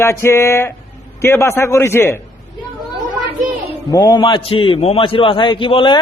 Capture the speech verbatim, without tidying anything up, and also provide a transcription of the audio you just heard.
গাছে কে বাসা করেছে? মৌমাছি। মৌমাছির বাসায় কি বলে?